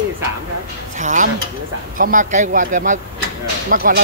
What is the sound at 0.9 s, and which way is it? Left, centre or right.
Speech, right.